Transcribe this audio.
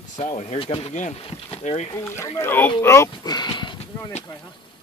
Solid. Here he comes again. There he. Oh, oh. We're going this way, huh?